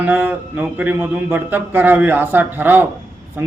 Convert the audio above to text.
नोकरीमधून बडतर्फ करावे असा ठराव.